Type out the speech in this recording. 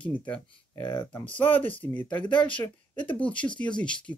Какими-то там сладостями и так дальше. Это был чисто языческий.